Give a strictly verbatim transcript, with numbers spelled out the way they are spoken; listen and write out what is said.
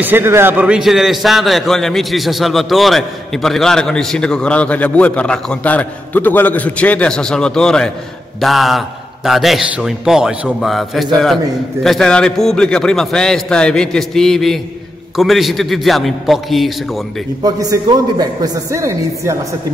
Siete della provincia di Alessandria con gli amici di San Salvatore, in particolare con il sindaco Corrado Tagliabue, per raccontare tutto quello che succede a San Salvatore da, da adesso in poi, insomma, festa della, festa della Repubblica, prima festa, eventi estivi. Come li sintetizziamo in pochi secondi? In pochi secondi, beh, questa sera inizia la settimana.